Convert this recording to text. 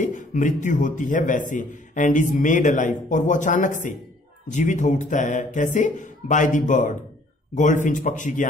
मृत्यु होती है वैसे। And is made alive, और वो अचानक से जीवित हो उठता है। कैसे? By the bird, goldfinch पक्षी के।